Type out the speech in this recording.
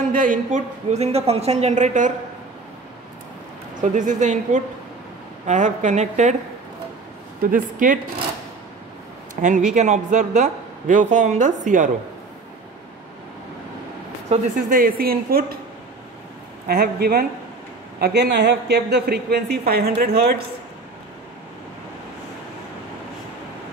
The input using the function generator. So this is the input I have connected to this kit, and we can observe the waveform of the CRO. So this is the AC input I have given. Again, I have kept the frequency 500 Hertz.